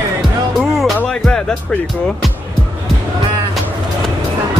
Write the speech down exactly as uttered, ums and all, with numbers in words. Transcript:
Ooh, I like that. That's pretty cool.